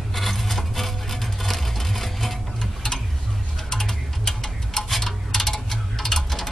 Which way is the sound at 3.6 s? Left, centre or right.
Centre.